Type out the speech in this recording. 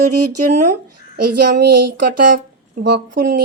তৈরির জন্য এই যে আমি এই কটা বকফুল।